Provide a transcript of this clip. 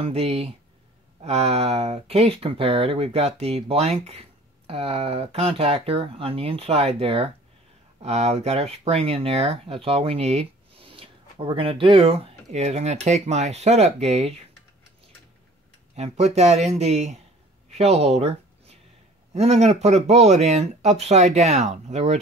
The case comparator, we've got the blank contactor on the inside there. We've got our spring in there. That's all we need. What we're going to do is I'm going to take my setup gauge and put that in the shell holder, and then I'm going to put a bullet in upside down. In other words,